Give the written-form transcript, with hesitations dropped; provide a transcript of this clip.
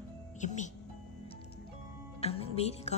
Yummy. Ăn miếng bí đi con.